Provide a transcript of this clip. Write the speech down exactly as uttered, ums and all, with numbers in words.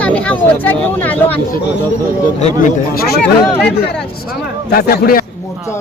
आम्ही हा मोर्चा घेऊन आलो आहे. एक मिनिट. जय महाराष्ट्र. तात्या पुढे. मोर्चा.